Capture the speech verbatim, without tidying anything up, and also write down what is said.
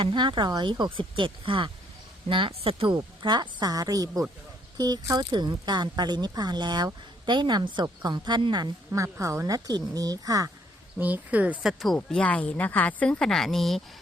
ห้าร้อยหกสิบเจ็ด ค่ะ ณ สถูปพระสารีบุตรที่เข้าถึงการปรินิพพานแล้ว ได้นำศพของท่านนั้นมาเผาณถิ่นนี้ค่ะ นี้คือสถูปใหญ่นะคะ ซึ่งขณะนี้